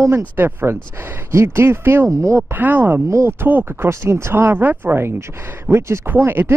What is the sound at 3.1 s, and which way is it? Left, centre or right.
Speech, right.